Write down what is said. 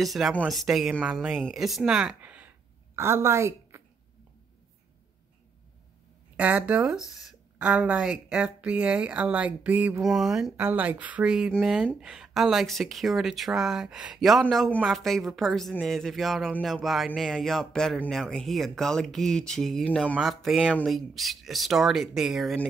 Just that I want to stay in my lane. It's not, I like Ados. I like FBA. I like B1. I like Freedman. I like Secure the Tribe. Y'all know who my favorite person is. If y'all don't know by now, y'all better know. And he a Gullah Geechee. You know, my family started there in the